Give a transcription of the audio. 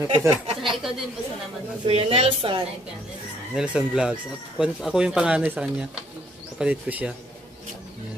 Saka ikaw din po, salamat. Kuya Nelson. Ay, Kuya Nelson. Nelson Vlogs. Ako yung panganay sa kanya. Kapatid ko siya. Yan.